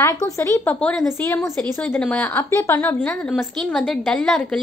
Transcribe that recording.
பேக்கும் சரி, இப்போ போகிற அந்த சீரமும் சரி. ஸோ இதை நம்ம அப்ளை பண்ணோம் அப்படின்னா நம்ம ஸ்கின் வந்து டல்லாக இருக்கு.